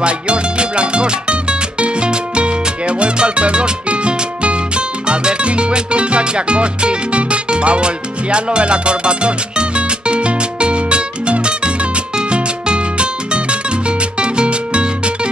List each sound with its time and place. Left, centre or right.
0.0 s music: right